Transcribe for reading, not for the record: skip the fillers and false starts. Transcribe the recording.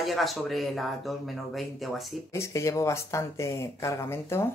Llega sobre las 2 menos 20 o así. Veis que llevo bastante cargamento.